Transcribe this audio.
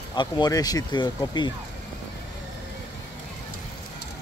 Acum au reieșit copiii.